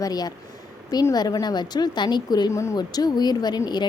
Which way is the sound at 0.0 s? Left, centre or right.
Left.